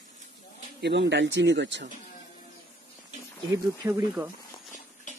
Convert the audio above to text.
ଏବଂ ଡାଲଚିନି ଗଛ। ଏହି ବୃକ୍ଷ ଗୁଡ଼ିକ।